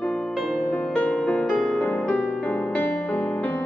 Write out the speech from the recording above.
(no speech)